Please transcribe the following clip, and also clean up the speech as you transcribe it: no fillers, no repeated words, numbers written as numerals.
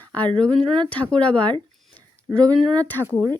আর Rabindranath ঠাকুর।